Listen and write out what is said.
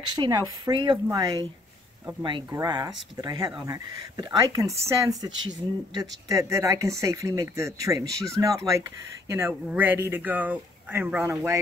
Actually now free of my grasp that I had on her, but I can sense that that I can safely make the trim. She's not like, you know, ready to go and run away.